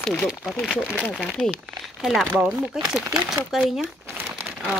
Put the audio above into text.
Sử dụng có thể trộn với cả giá thể hay là bón một cách trực tiếp cho cây nhé.